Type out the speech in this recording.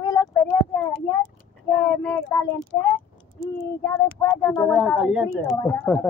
Vi la experiencia de ayer que me calenté y ya después ya no aguantaba el frío.